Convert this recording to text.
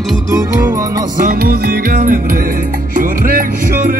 Tocou a nossa música, lembrei. Chorei, chorei.